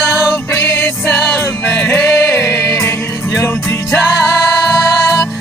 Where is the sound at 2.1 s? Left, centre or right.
Left.